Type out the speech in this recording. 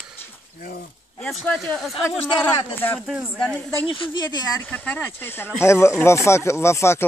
Ia scoate, scoate. Ăștia arată, dar nici nu vede, are cataraci ăsta la Hai, vă fac.